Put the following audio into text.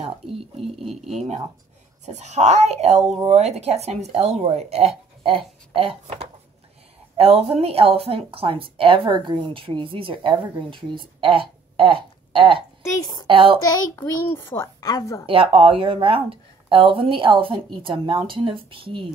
E, E, E, email. It says, hi, Elroy. The cat's name is Elroy. Eh, eh, eh. Elvin the elephant climbs evergreen trees. These are evergreen trees. Eh, eh, eh. They stay green forever. Yeah, all year round. Elvin the elephant eats a mountain of peas.